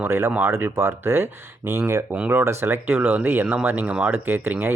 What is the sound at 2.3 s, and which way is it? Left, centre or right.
Speech, right.